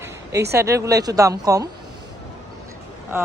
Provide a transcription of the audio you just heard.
এই সাইডেরগুলো একটু দাম কম।